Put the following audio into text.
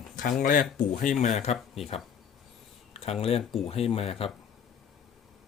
ครั้งแรกปู่ให้มาครับนี่ครับ ครั้งแรกปู่ให้มาครับ